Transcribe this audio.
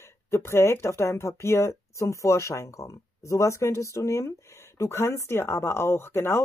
geprägt auf deinem Papier zum Vorschein kommen. Sowas könntest du nehmen. Du kannst dir aber auch genau